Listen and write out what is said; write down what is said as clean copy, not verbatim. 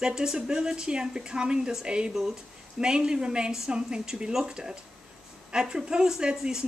That disability and becoming disabled mainly remains something to be looked at. I propose that these